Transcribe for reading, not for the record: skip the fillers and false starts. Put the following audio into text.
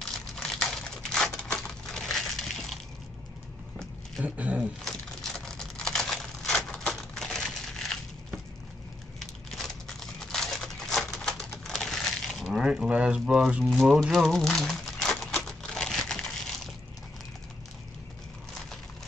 All right, last box mojo.